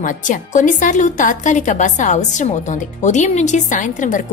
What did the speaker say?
మధ్య కొన్నిసార్లు తాత్కాలిక బస అవసరమవుతోంది. ఉదయం నుంచి సాయంత్రం వరకు.